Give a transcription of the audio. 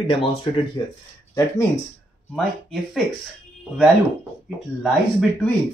Demonstrated here. That means my fx value, it lies between.